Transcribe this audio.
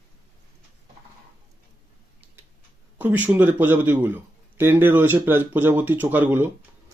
খুবই সুন্দর এই প্রজাপতিগুলো, ট্রেন্ডে রয়েছে প্রজাপতি চোকারগুলো।